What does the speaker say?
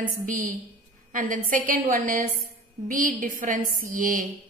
B, and then second one is B difference A.